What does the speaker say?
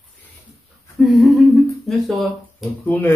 ไม่โซ Tune.